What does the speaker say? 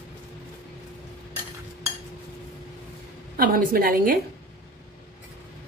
अब हम इसमें डालेंगे।